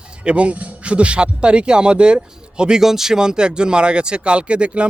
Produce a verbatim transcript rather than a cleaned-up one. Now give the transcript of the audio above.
এবং শুধু সাত তারিখে আমাদের হবিগঞ্জ সীমান্তে একজন মারা গেছে, কালকে দেখলাম।